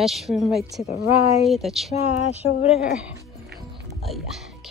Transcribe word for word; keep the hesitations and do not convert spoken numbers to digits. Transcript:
Restroom right to the right, the trash over there. Oh, yeah.